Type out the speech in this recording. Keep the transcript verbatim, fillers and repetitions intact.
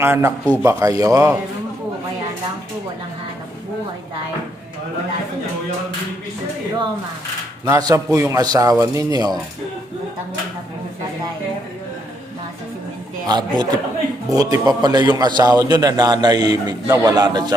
Anak po ba kayo? Meron po, kaya lang po walang hanap buhay dahil wala silang diploma. Nasaan po yung asawa ninyo? Matagal na po patay. Nasa sementeryo. Ah, buti, buti pa pala yung asawa nyo nananahimik na wala na siya.